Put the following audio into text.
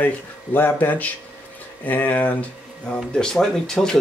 lab bench, and they're slightly tilted.